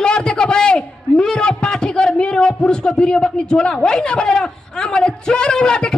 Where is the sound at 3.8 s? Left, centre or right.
Centre.